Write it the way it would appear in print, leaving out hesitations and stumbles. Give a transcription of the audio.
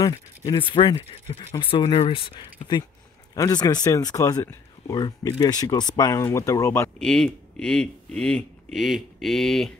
And his friend. I'm so nervous. I think I'm just going to stay in this closet. Or maybe I should go spy on what the robot. E, E, E, E, E.